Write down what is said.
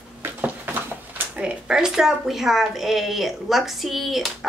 Okay, first up we have a Luxie